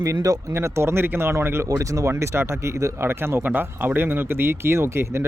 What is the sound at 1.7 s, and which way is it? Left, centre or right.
Speech, right.